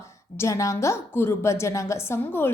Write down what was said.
ಜನಾಂಗ ಕುರುಬ ಜನಾಂಗ. ಸಂಗೊಳ್ಳಿ.